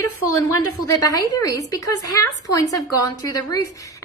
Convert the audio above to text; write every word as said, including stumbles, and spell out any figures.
Beautiful and wonderful their behaviour is because house points have gone through the roof.